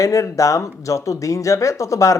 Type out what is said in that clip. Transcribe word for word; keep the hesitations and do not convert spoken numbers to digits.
কয়েনের দাম যত দিন যাবে তত বাড়বে।